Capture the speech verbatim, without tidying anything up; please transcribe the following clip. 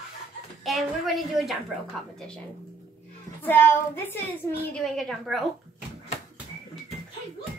And we're going to do a jump rope competition. So this is me doing a jump rope.